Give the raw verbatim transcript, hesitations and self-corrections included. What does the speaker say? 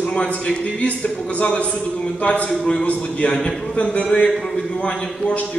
Громадські активісти показали всю документацію про його злодіяння, про тендери, про відмивання коштів.